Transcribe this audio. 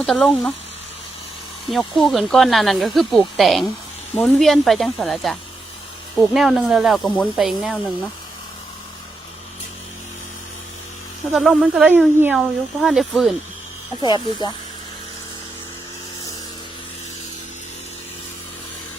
ตะลงเนาะ ยกคู่ขึ้นก้อนหน้านั้นก็คือปลูกแตงหมุนเวียนไปจังสันละจ้ะ ปลูกแนวหนึ่งแล้วแล้วก็หมุนไปอีกแนวหนึ่งเนาะ แล้วตะลงมันก็เลยเหี่ยวๆอยู่เพราะได้ฟื้น แสบอยู่จ้ะ